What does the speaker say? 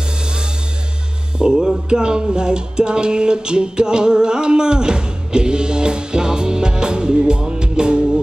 Work all night down the Jinkarama. Daylight come and me one go.